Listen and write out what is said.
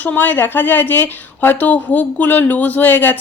সময় দেখা যায় যে হয়তো হুকগুলো লুজ হয়ে গেছে।